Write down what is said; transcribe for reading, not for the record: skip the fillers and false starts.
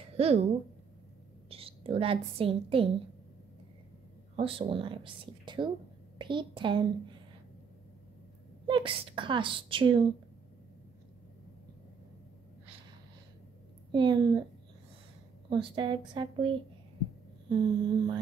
2, just do that same thing. Also, when I receive 2, P10. Next costume. And what's that exactly?